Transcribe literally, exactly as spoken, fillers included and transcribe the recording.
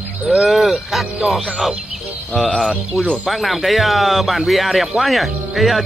Ừ, khác cho các ông. Ờ ờ. Ui rồi, bác làm cái uh, bàn bia đẹp quá nhỉ. Cái uh,